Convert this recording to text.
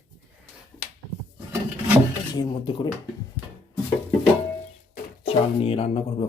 এর মধ্যে করে চাল নিয়ে রান্না করবে।